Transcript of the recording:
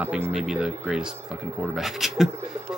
Being maybe the greatest fucking quarterback.